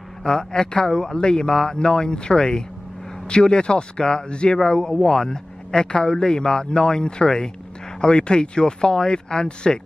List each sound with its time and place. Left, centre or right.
0.2 s a man's voice: left